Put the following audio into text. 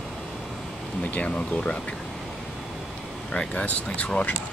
than the Gamo Gold Raptor. Alright guys, thanks for watching.